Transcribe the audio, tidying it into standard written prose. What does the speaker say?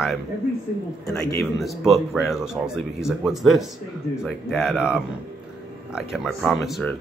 And I gave him this book right as I was falling asleep. And he's like, "What's this?" It's like, "Dad, I kept my promise," or